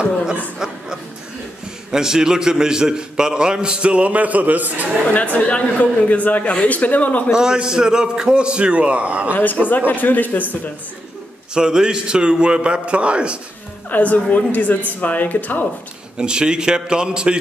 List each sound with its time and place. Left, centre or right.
0.6 s a sound: centre
1.9 s a man's voice: centre; by 4.8 s right
5.1 s speech: left
7.3 s a man's voice: centre
9.3 s speech: left
11.5 s a man's voice: centre
13.8 s speech: left
16.2 s a man's voice: centre